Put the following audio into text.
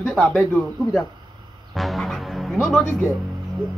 Today na birthday o. Who be that? You no know this girl?